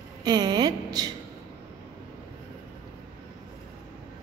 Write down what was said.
H.